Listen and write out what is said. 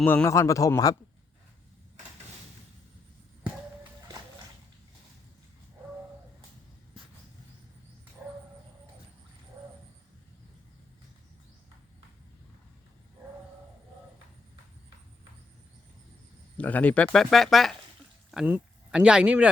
เมืองนครปฐมครับ สถานีแปะแปะแปะแปะ อันใหญ่นี่ไม่ได้